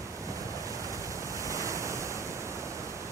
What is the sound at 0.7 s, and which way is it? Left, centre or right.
Waterfall, right.